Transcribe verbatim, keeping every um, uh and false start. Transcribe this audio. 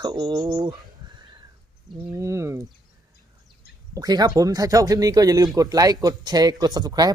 โอ้ อืม โอเคครับผมถ้าชอบคลิปนี้ก็อย่าลืมกดไลค์กดแชร์กด subscribe.